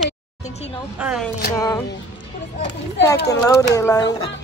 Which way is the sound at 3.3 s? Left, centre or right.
Centre.